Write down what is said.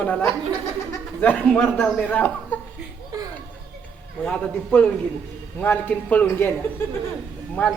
कोणाला जरा मर्दावणे राव. मग आता ती पळून गेली, मालकीन पळून गेल्या.